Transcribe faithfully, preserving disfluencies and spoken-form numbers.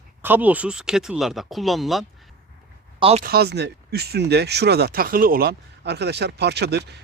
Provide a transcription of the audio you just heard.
Kablosuz kettle'larda kullanılan alt hazne üstünde şurada takılı olan arkadaşlar parçadır.